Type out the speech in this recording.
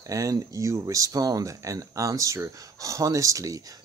And you respond and answer honestly.